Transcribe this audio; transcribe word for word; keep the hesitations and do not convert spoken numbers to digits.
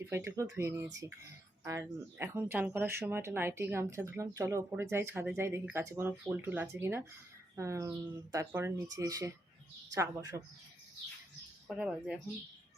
ফাইটিগুলো ধুয়ে নিয়েছি। আর এখন চান করার সময় একটা নাইটি গামছা ধুলাম। চলো ওপরে যাই, ছাদে যাই, দেখি কাছে কোনো ফুল টুল আছে কিনা। তারপরে নিচে এসে চা বসাবো। কটা বাজে এখন?